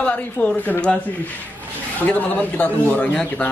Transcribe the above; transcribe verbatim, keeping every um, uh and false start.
Pak Rivo generasi. Oke teman-teman, kita tunggu orangnya, kita.